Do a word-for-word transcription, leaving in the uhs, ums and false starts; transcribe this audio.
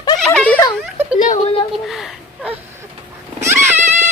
Wala, wala, wala.